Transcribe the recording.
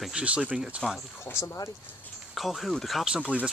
She's sleeping. It's fine. Call somebody? Call who? The cops don't believe us.